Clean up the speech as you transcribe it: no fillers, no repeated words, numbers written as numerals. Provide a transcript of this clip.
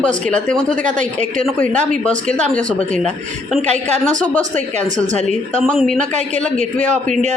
बस केला. ते म्हणत होते की आता एकटे नको हिंडा, मी बस केलं तर आमच्यासोबत हिंडा. पण काही कारणास्तव बस तर कॅन्सल झाली. तर मग मीनं काय केलं, गेटवे ऑफ इंडिया.